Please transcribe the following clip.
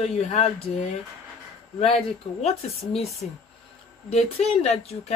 You have the radical. What is missing? The thing that you can